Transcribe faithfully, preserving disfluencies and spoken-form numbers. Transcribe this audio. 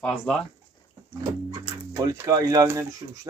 Fazla. Politika ihlaline düşürmüşler.